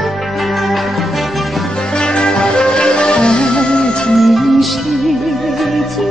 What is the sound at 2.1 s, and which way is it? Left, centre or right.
Music, left.